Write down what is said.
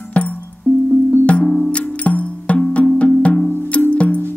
(no speech)